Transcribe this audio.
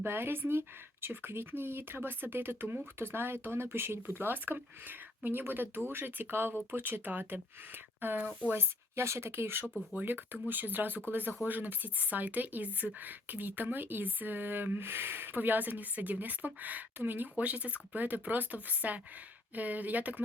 Березні чи в квітні її треба садити, тому хто знає, то напишіть, будь ласка. Мені буде дуже цікаво почитати. Ось, я ще такий шопоголік, тому що зразу, коли заходжу на всі ці сайти із квітами, із пов'язані з садівництвом, то мені хочеться скупити просто все. Я так.